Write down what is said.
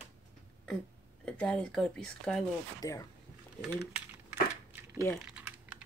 And that is gonna be Skylar over there. And yeah.